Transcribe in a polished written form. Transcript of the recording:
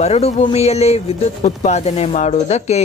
ಬರಡು ಭೂಮಿಯಲ್ಲಿ ವಿದ್ಯುತ್ ಉತ್ಪಾದನೆ ಮಾಡುವುದಕ್ಕೆ.